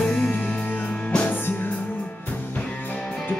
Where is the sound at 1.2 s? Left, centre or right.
Left.